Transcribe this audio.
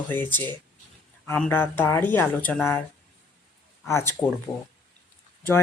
হয়েছে। আমরা তারই আলোচনা আজ করব। জয়।